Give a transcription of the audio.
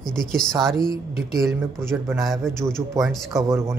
ये देखिए सारी डिटेल में प्रोजेक्ट बनाया हुआ है, जो जो पॉइंट्स कवर होने।